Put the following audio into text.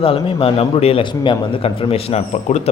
இருந்தாலுமே நம்மளுடைய லக்ஷ்மி மேம் வந்து கன்ஃபர்மேஷன் கொடுத்த.